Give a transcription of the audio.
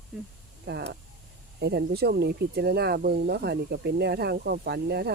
ก็ให้ท่านผู้ชมนี่พิจารณาเบิ่งเนาะค่ะ นี่ก็เป็นแนวทางความฝันแนวทาง